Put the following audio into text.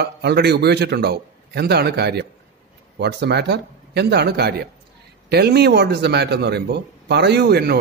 Already ഉപയോഗിച്ചിട്ടുണ്ടാവും. എന്താണ് കാര്യം? What's the matter? എന്താണ് കാര്യം? Tell me what is the matter എന്ന് പറയുമ്പോൾ പറയൂ എന്നോട്.